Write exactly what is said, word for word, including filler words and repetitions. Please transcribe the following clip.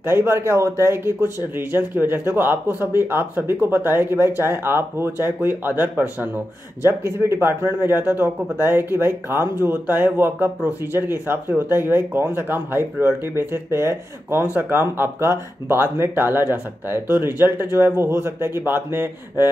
कई बार क्या होता है कि कुछ रीजंस की वजह से, देखो आपको सभी आप सभी को पता है कि भाई चाहे आप हो चाहे कोई अदर पर्सन हो, जब किसी भी डिपार्टमेंट में जाता है तो आपको पता है कि भाई काम जो होता है वो आपका प्रोसीजर के हिसाब से होता है कि भाई कौन सा काम high priority basis पे है, कौन सा काम आपका बाद में टाला जा सकता है। तो रिजल्ट जो है वो हो सकता है कि बाद में।